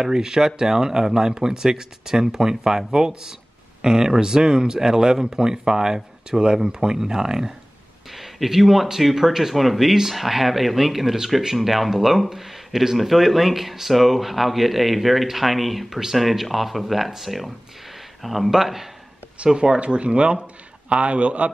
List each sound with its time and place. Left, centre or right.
0.0 s speech: centre
19.3 s a man's voice: right